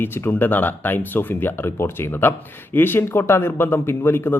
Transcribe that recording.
അറിയിച്ചിട്ടുണ്ടെന്നാണ് times of India report ചെയ്യുന്നത്. Asian കോട്ട നിർബന്ധം പിൻവലിക്കുന്നത്.